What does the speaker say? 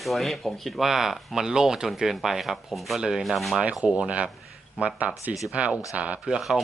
ตัวนี้ผมคิดว่ามันโล่งจนเกินไปครับ ผมก็เลยนำไม้โค้งนะครับ มาตัด 45 องศาเพื่อเข้า